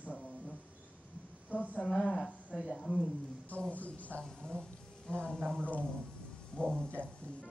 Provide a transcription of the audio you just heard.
สร ทศนาถสยามินทรงสืบสาน งานดำรง วงศ์จักรี